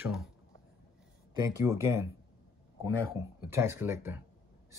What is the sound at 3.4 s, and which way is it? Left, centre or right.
Speech, centre.